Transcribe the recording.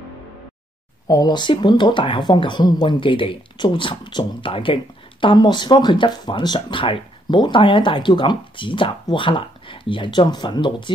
俄羅斯本土大後方嘅空軍基地遭沉重打擊，但莫斯科卻一反常態，冇大嗌大叫咁指責烏克蘭，而係將憤怒之